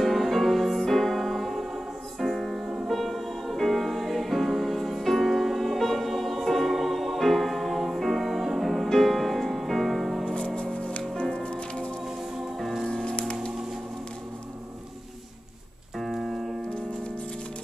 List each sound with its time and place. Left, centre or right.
0.0 s music: centre
2.5 s music: centre
10.2 s music: left
16.0 s keyboard: centre